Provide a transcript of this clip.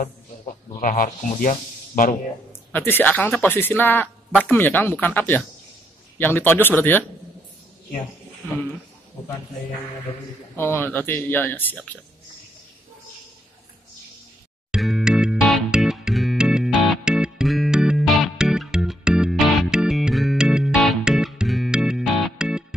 Beberapa hari kemudian baru. Berarti si Akang teh posisinya bottom ya, Kang, bukan up ya? Yang di tojos berarti ya? Iya. Bukan saya yang ada. Oh, berarti ya, siap, siap.